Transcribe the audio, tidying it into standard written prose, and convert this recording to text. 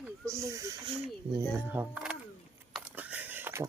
ซุ้มหนึ่งอยู่ที่นี่ นี่นะครับ